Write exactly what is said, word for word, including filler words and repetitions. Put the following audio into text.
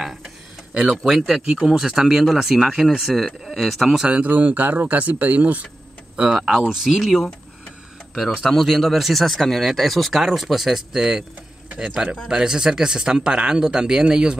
Elocuente aquí cómo se están viendo las imágenes. Eh, estamos adentro de un carro, casi pedimos uh, auxilio, pero estamos viendo a ver si esas camionetas, esos carros, pues este, eh, pare, parece ser que se están parando también ellos.